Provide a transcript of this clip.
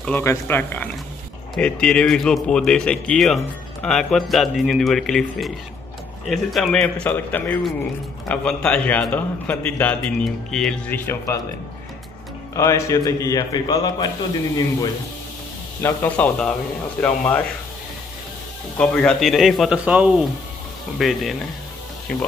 Colocar isso pra cá, né? Retirei o isopor desse aqui, ó. A quantidade de ninho de bolha que ele fez. Esse também, o pessoal daqui tá meio avantajado, ó. A quantidade de ninho que eles estão fazendo. Ó, esse outro aqui já fez quase o aquário todo de ninho de bolha. Sinal que tão saudáveis, né? Vou tirar o macho. O copo eu já tirei, falta só o BD, né? Simbora.